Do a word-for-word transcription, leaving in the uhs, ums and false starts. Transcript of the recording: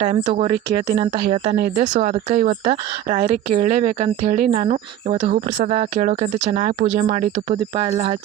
Time ತೊಗೋರಿ, ಕೇಳ್ತೀನಿ ಅಂತ ಹೇಳ್ತಾನೆ ಇದ್ದೆ. ಸೊ ಅದಕ್ಕೆ ಇವತ್ತು ರಾಯರಿಗೆ ಕೇಳಲೇಬೇಕಂತ ಹೇಳಿ ನಾನು ಇವತ್ತು ಹೂ ಪ್ರಸಾದ ಕೇಳೋಕಂತ ಚೆನ್ನಾಗಿ ಪೂಜೆ ಮಾಡಿ ತುಪ್ಪ ದೀಪ ಎಲ್ಲ ಹಚ್ಚಿ.